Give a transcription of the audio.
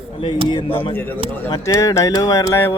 അല്ല, ഈ എന്താ മറ്റേ ഡയലോഗ് വൈറലായ.